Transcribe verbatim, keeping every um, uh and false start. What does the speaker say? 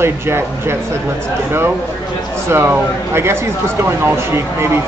Played Jet, and Jet said, let's ditto. So I guess he's just going all Sheik, maybe.